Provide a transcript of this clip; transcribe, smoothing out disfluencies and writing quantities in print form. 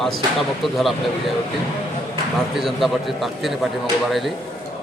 आज शिक्कामोर्तब झाला आपल्या विजयावरती. भारतीय जनता पार्टी ताकदीने पाठीमागे उभा राहिली.